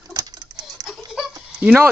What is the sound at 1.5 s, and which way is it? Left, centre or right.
Speech, right.